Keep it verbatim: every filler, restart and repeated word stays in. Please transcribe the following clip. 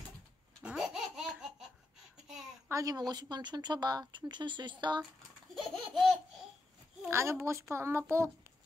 응? 아기 보고 싶으면 춤춰봐. 춤출 수 있어? 아기 보고 싶으면 엄마 뽀.